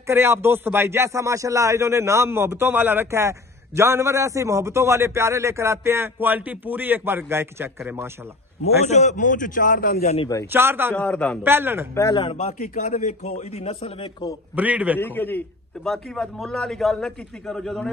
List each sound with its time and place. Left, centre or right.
0.0 s speech: centre
8.6 s a man's voice: left
10.1 s a man's voice: centre
10.5 s speech: centre
11.0 s a man's voice: centre
11.4 s speech: centre
11.9 s a man's voice: centre
14.5 s speech: centre
15.0 s a man's voice: centre